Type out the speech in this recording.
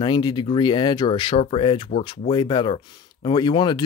90-degree edge or a sharper edge works way better. And what you want to